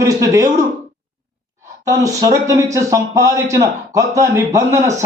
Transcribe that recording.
క్రీస్తు దేవుడు తాను స్వరక్తమిచ్చి సంపాదించిన కొత్త నిబంధన.